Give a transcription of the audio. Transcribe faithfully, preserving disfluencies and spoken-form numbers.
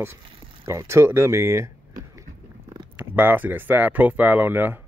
Gonna tuck them in. Bow, see that side profile on there.